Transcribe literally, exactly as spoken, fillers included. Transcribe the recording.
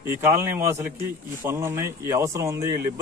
ఈ కాలనీ వాసులకి ఈ పనులు ఉన్నాయి, ఈ అవసరం ఉంది, వీళ్ళు.